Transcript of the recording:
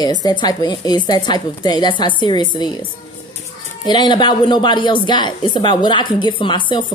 It's that type of thing. That's how serious it is. It ain't about what nobody else got. It's about what I can get for myself.